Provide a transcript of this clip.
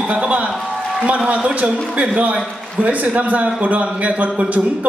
Và các bạn, màn hòa tấu trống Biển Gọi với sự tham gia của đoàn nghệ thuật quần chúng.